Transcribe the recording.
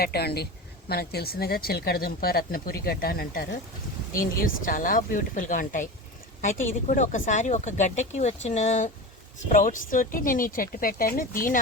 అండి, మనకు తెలిసిందిగా చిలకడ దుంప, రత్నపూరి గడ్డ అని అంటారు. దీని లీవ్స్ చాలా బ్యూటిఫుల్గా ఉంటాయి. అయితే ఇది కూడా ఒకసారి ఒక గడ్డకి వచ్చిన స్ప్రౌట్స్ తోటి నేను ఈ చెట్టు పెట్టాను. దీని